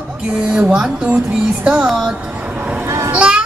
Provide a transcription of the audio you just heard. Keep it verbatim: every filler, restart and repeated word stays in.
Okay, one two three start.